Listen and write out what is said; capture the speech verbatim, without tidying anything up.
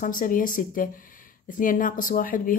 خمسة بها ستة، اثنين ناقص واحد بها.